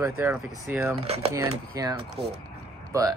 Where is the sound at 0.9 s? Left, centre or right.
Right.